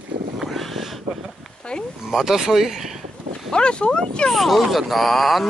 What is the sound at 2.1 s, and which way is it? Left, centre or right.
Speech, centre.